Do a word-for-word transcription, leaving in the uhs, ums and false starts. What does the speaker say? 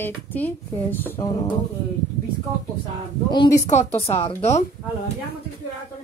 Che sono biscotto sardo. Un biscotto sardo. Allora, abbiamo triturato.